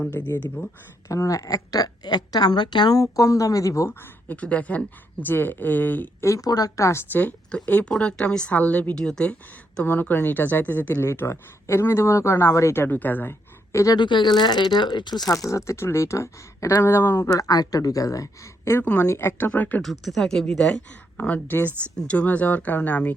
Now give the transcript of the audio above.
দিয়ে দিব। কেননা একটা একটা আমরা কেন কম দামে দিব একটু দেখেন যে এই এই প্রোডাক্টটা আসছে, তো এই প্রোডাক্টটা আমি ছাড়লে ভিডিওতে তো মনে করেন এটা যাইতে যেতে লেট হয়, এর মধ্যে মনে করেন আবার এটা ঢুকা যায়, এটা ঢুকে গেলে এটা একটু ছাড়তে ছাড়তে একটু লেট হয়, এটার মধ্যে আমার মনে করেন আরেকটা ঢুকা যায়, এরকম মানে একটার পর একটা ঢুকতে থাকে বিদায় আমার ড্রেস জমে যাওয়ার কারণে আমি।